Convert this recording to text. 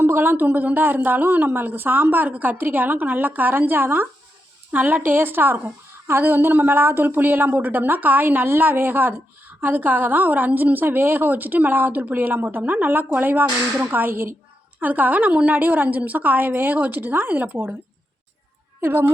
காம்புகள்லாம் துண்டு துண்டாக இருந்தாலும் நம்மளுக்கு சாம்பாருக்கு கத்திரிக்காயெல்லாம் நல்லா கரைஞ்சாதான் நல்லா டேஸ்ட்டாக இருக்கும். அது வந்து நம்ம மிளகாத்தூள் புளியெல்லாம் போட்டுட்டோம்னா காய் நல்லா வேகாது. அதுக்காக தான் ஒரு 5 நிமிஷம் வேக வச்சுட்டு மிளகாத்தூள் புளியெல்லாம் போட்டோம்னா நல்லா குழைவா வெந்துடும் காய்கறி. அதுக்காக நான் முன்னாடி ஒரு 5 நிமிஷம் காயை வேக வச்சுட்டு தான் இதில் போடுவேன். இப்போ.